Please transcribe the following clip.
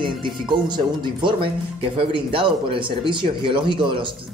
Identificó un segundo informe que fue brindado por el Servicio Geológico de los